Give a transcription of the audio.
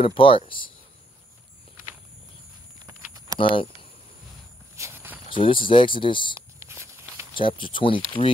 Parts. All right. So this is Exodus chapter 23.